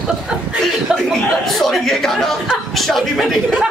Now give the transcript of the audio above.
Sorry, ये गाना शादी में नहीं।